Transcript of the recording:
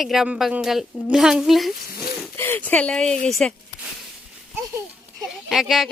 গ্রাম বাংলা ছেলে হয়ে গেছে একা।